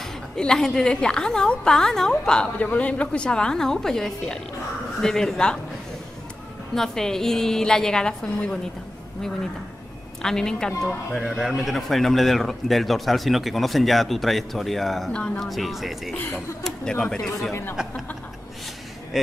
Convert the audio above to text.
Y la gente decía: "Ana Upa, Ana Upa". Yo, por ejemplo, escuchaba "Ana Upa", yo decía: "¿De verdad?". No sé, y la llegada fue muy bonita, muy bonita. A mí me encantó. Pero realmente no fue el nombre del dorsal, sino que conocen ya tu trayectoria. No, no, no. Sí, de No, competición. Que no.